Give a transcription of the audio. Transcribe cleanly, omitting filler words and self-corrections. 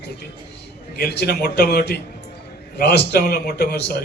గెలిచిన మొట్టమొదటి రాష్ట్రంలో మొట్టమొదటిసారి.